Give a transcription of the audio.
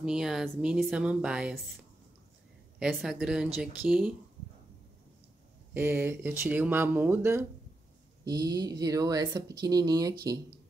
Minhas mini samambaias. Essa grande aqui, eu tirei uma muda e virou essa pequenininha aqui.